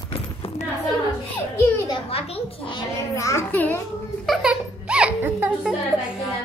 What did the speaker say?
Give me the fucking camera.